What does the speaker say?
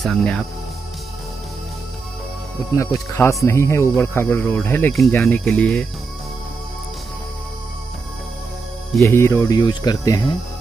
सामने आप, उतना कुछ खास नहीं है, उबड़ खाबड़ रोड है, लेकिन जाने के लिए यही रोड यूज करते हैं।